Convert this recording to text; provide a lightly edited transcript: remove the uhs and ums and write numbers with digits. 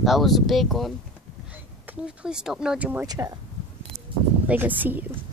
That was a big one. Can you please stop nudging my chair? They can see you.